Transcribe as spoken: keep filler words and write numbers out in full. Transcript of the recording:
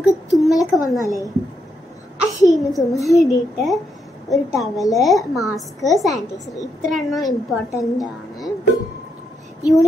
നമുക്ക് തുമ്മലൊക്കെ വന്നാലേ അശീന്ന് തുമ്മാൻ വേണ്ടിയിട്ട് ഒരു towel, mask, sanitiser, ഇത്ര എണ്ണം ഇമ്പോർട്ടന്റ് ആണ്. യൂണി.